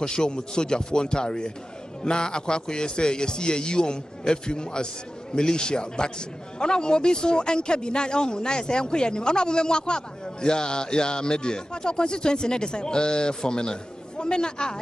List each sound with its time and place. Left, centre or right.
0.0 s a man's voice: left